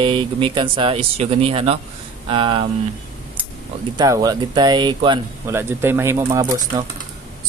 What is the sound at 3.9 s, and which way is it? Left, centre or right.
Speech, centre.